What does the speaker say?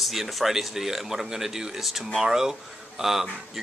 This is the end of Friday's video, and what I'm going to do is tomorrow, you're